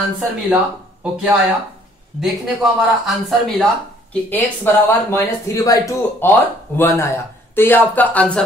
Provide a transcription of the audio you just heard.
Answer मिला वो क्या आया देखने को, हमारा आंसर मिला कि x बराबर -3/2 और 1 आया। तो ये आपका आंसर।